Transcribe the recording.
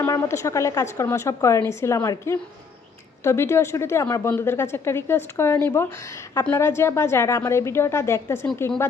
আমার মতো সকালে কাজকর্ম সব করে নিয়েছিলাম আর কি। তো ভিডিও শুরুতে আমার বন্ধুদের কাছে একটা রিকোয়েস্ট করে নিব, আপনারা যে বা যারা আমার এই ভিডিওটা দেখতেছেন কিংবা